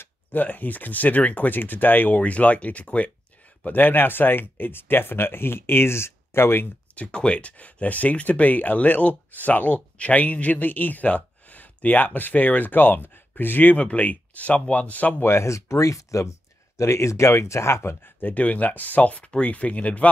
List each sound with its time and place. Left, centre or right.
0.3 s speech: left
3.6 s speech: left
7.0 s speech: left
13.7 s speech: left
15.2 s speech: left
18.0 s speech: left